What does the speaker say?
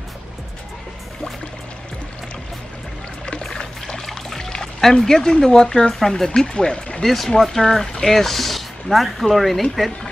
I'm getting the water from the deep well. This water is not chlorinated.